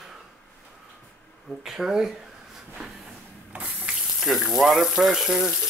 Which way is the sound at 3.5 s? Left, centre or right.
Right.